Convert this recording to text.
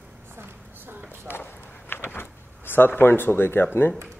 7 points हो गए क्या आपने?